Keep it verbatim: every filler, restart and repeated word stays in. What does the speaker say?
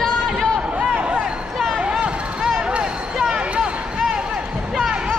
加油！加油！加油！加油！